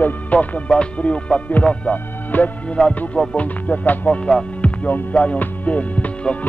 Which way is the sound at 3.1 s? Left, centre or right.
Left.